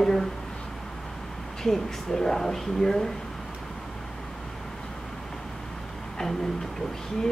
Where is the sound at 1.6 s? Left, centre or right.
Centre.